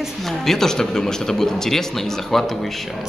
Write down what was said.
Я тоже так думаю, что это будет интересно и захватывающе.